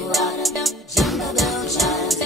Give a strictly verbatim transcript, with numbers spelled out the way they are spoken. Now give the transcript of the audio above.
Jingle bell chimes.